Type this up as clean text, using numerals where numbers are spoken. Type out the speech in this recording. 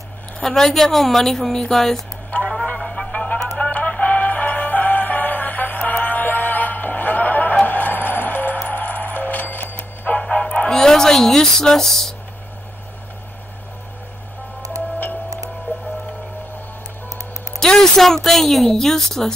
How do I get more money from you guys? You guys are useless. Do something, you useless.